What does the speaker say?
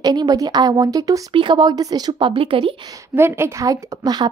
Anybody. I wanted to speak about this issue publicly when it had happened.